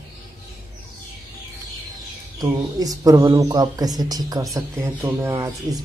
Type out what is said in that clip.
तो इस प्रॉब्लम को आप कैसे ठीक कर सकते हैं, तो मैं आज इस।